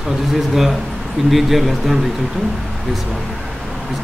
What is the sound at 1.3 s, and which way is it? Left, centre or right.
Speech, centre.